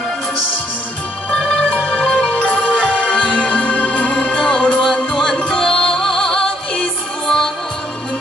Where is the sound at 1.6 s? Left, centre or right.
Left.